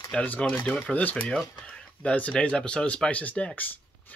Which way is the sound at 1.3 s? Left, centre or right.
Left.